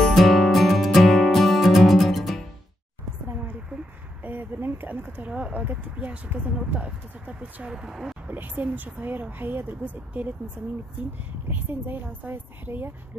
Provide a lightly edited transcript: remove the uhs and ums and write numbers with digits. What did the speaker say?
السلام عليكم. برنامج كأنك تراه أعجبت بيه عشان كذا نقطة اختصرتها في بيت شعر بيقول: الإحسان مش رفاهية روحية، ده الجزء الثالث من صميم الدين. الإحسان زي العصاية السحرية.